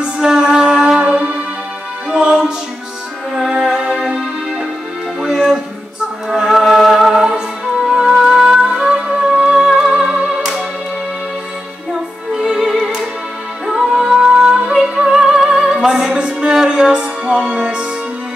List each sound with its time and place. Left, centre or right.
0.0 s music: centre
2.0 s music: centre
3.5 s music: centre
5.2 s music: centre
11.9 s music: centre